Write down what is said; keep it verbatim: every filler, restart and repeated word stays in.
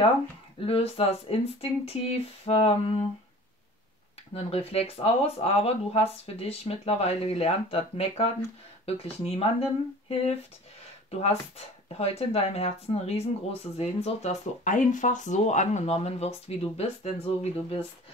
Löst das instinktiv ähm, einen Reflex aus, aber du hast für dich mittlerweile gelernt, dass Meckern wirklich niemandem hilft. Du hast heute in deinem Herzen eine riesengroße Sehnsucht, dass du einfach so angenommen wirst, wie du bist, denn so wie du bist,